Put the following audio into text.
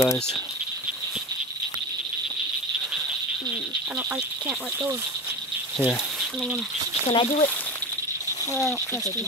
Guys. I can't let go. Here. I don't wanna. Can I do it? I don't trust you.